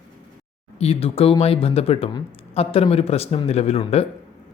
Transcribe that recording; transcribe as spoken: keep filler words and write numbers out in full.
ഈ ദുഃഖവുമായി ബന്ധപ്പെട്ടും അത്തരമൊരു പ്രശ്നം നിലവിലുണ്ട്.